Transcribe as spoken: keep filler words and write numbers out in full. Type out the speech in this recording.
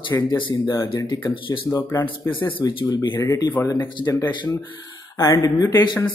Changes in the genetic constitution of plant species, which will be heredity for the next generation, and mutations.